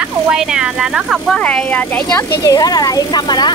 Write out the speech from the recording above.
Con quay nè là nó không có hề chảy nhớt chảy gì hết là yên tâm rồi đó.